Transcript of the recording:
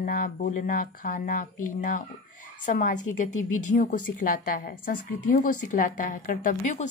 बोलना, खाना पीना, समाज की गतिविधियों को सिखलाता है, संस्कृतियों को सिखलाता है, कर्तव्यों को।